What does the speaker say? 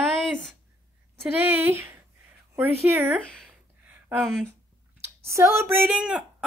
Guys, today we're here celebrating